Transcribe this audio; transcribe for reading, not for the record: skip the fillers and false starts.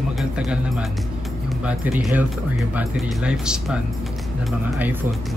Tumagal-tagal naman yung battery health or yung battery lifespan ng mga iPhone.